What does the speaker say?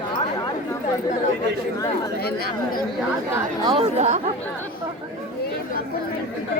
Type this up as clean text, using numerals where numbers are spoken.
ಹೌದಾ?